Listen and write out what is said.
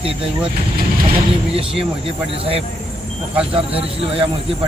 ते दैवत आदरणीय विजयसिंह मोहिते पाटील साहेब व खासदार धैर्यशील भैया मोहिते पाटील.